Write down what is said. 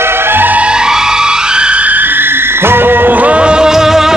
(no speech)